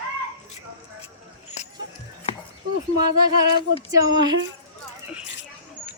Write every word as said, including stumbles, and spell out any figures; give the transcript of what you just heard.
উফ, মাথা খারাপ হচ্ছে আমার।